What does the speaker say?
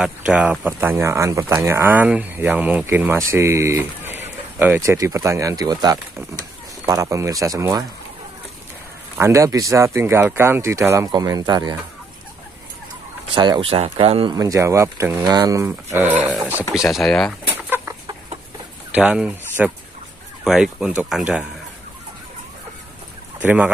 Ada pertanyaan-pertanyaan yang mungkin masih jadi pertanyaan di otak para pemirsa semua, Anda bisa tinggalkan di dalam komentar ya. Saya usahakan menjawab dengan sebisa saya dan sebaik untuk Anda. Terima kasih.